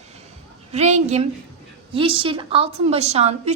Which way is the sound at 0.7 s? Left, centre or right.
Centre.